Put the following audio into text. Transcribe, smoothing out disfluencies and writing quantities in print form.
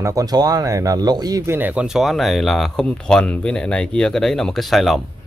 Là con chó này là lỗi với lại con chó này là không thuần với lại này kia, cái đấy là một cái sai lầm.